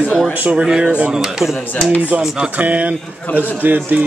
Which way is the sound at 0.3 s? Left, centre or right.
Right.